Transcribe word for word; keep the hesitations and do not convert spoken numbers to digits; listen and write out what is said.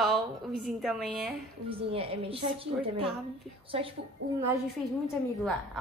O vizinho também é. O vizinho é meio chatinho também. Só que, tipo, a gente fez muitos amigos lá.